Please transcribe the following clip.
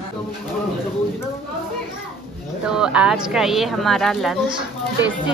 तो आज का ये हमारा लंच देसी।